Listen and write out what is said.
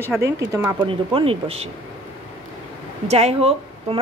স্বাধীন, কিন্তু মাপনির উপর নির্ভরশীল। যাই হোক, তোমরা।